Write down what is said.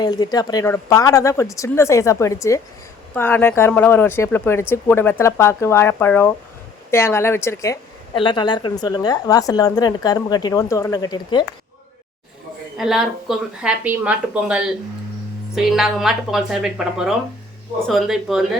எழுதிட்டு அப்புறம் என்னோடய பானை தான் கொஞ்சம் சின்ன சைஸாக போயிடுச்சு. பானை கரும்பெல்லாம் ஒரு ஒரு ஷேப்பில் போயிடுச்சு. கூட வெத்தலை பாக்கு, வாழைப்பழம், தேங்காய்லாம் வச்சுருக்கேன். எல்லாம் நல்லா இருக்குன்னு சொல்லுங்கள். வாசலில் வந்து 2 கரும்பு கட்டிடுவோம், தோரணம் கட்டியிருக்கு. எல்லாருக்கும் ஹாப்பி மாட்டுப்பொங்கல். ஸோ நாங்கள் மாட்டுப்பொங்கல் செலிப்ரேட் பண்ண போகிறோம். ஸோ வந்து இப்போ வந்து.